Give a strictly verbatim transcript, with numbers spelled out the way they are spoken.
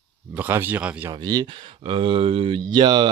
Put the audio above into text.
Ravi, ravi, ravi. Euh, il y a